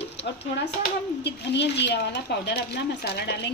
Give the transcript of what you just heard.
और थोड़ा सा हम ये धनिया जीरा वाला पाउडर अपना मसाला डालेंगे।